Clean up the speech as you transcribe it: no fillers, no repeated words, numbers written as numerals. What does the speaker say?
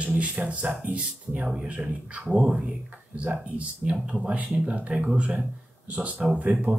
Jeżeli świat zaistniał, jeżeli człowiek zaistniał, to właśnie dlatego, że został wypowiedziany.